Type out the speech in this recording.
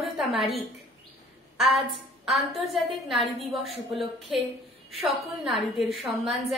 নম্রতা মারিক আজ আন্তর্জাতিক নারী দিবস উপলক্ষে সকল নারীদের সম্মান।